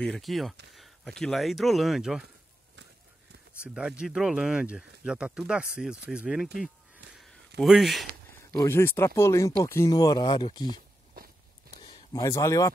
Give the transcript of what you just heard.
Aqui, ó. Aqui lá é Hidrolândia, ó. Cidade de Hidrolândia. Já tá tudo aceso. Vocês verem que hoje eu extrapolei um pouquinho no horário aqui. Mas valeu a